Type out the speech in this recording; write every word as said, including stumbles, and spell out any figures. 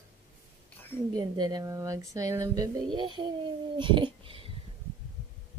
Ang ganda naman mag-smile ng bebe. Yay!